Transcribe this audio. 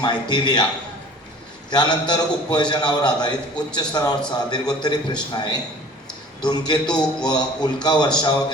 माहिती लिहा. त्यानंतर उपयोजनावर आधारित उच्च स्तरावरचा दीर्घोत्तरी प्रश्न आहे. धूमकेतू व उल्का वर्षाव.